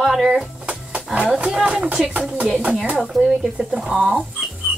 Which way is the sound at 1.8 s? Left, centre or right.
Right.